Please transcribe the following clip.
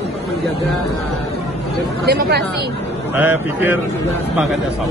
Untuk menjaga demokrasi. Saya pikir semangatnya sama.